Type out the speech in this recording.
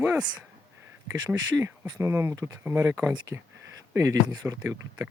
Овес, кишмиші, в основному тут американські, ну і різні сорти тут.